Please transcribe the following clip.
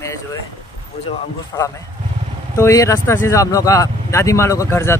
जो है वो जो अंगूर फार्म है, तो ये रास्ता से जो हम लोग का दादी माँ लोग का घर जाता।